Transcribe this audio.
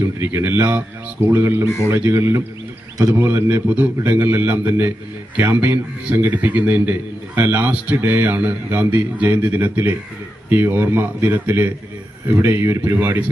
കൊണ്ടിരിക്കുകയാണ്. എല്ലാ സ്കൂളുകളിലും കോളേജുകളിലും അതുപോലെ തന്നെ പൊതു ഇടങ്ങളിലെല്ലാം തന്നെ ക്യാമ്പയിൻ സംഘടിപ്പിക്കുന്നതിന്റെ ലാസ്റ്റ് ഡേ ആണ് ഗാന്ധി ജയന്തി ദിനത്തിലെ ഈ ഓർമ്മ ദിനത്തിലെ ഇവിടെ ഈ ഒരു പരിപാടി.